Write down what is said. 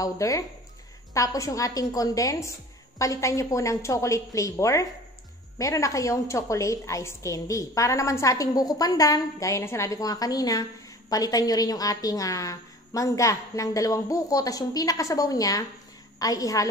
Powder. Tapos yung ating condense, palitan nyo po ng chocolate flavor. Meron na kayong chocolate ice candy. Para naman sa ating buko pandan, gaya na sinabi ko nga kanina, palitan nyo rin yung ating mangga ng dalawang buko. Tapos yung pinakasabaw niya ay ihalo.